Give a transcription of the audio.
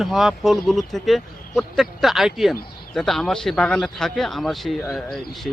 হওয়া ফলগুলো থেকে প্রত্যেকটা আইটেম যাতে আমার সেই বাগানে থাকে, আমার সেই।